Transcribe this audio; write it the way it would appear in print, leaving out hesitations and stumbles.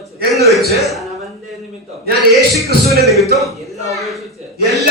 എന്ന് വെച്ച് ഞാൻ അവന്റെ നിമിത്തം ഞാൻ യേശു ക്രിസ്തുവിന്റെ നിമിത്തം എല്ലാം ഉപേക്ഷിച്ച്.